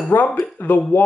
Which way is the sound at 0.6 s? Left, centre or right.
Left.